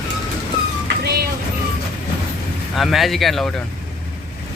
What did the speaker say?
ఆ మ్యాజిక్ హ్యాండ్లో ఒకటి.